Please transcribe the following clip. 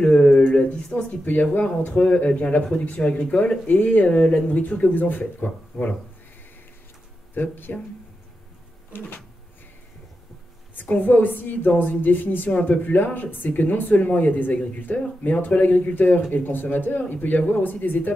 La distance qu'il peut y avoir entre eh bien, la production agricole et la nourriture que vous en faites, quoi. Voilà. Toc. Ce qu'on voit aussi dans une définition un peu plus large, c'est que non seulement il y a des agriculteurs, mais entre l'agriculteur et le consommateur, il peut y avoir aussi des étapes.